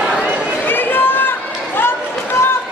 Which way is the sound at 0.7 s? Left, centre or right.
Left.